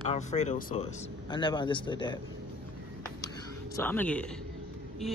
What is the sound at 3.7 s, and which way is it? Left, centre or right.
Speech, centre.